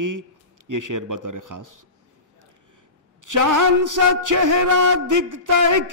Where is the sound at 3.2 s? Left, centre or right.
Right.